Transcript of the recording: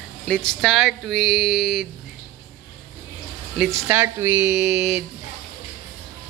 Let's start with.